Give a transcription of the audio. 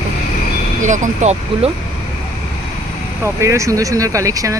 এরকম টপগুলো, টপেরও সুন্দর সুন্দর কালেকশান।